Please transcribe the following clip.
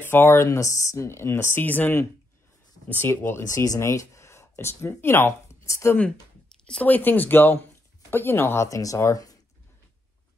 Far in the season, in season 8. It's, you know, it's the way things go, but you know how things are.